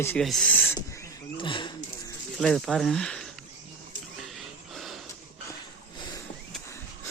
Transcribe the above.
Guys, இல்லை, இது பாருங்கள்.